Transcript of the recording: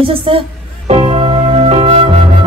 되셨어요?